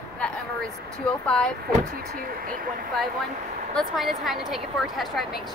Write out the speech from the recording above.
That number is 205-422-8151. Let's find a time to take it for a test drive. Make sure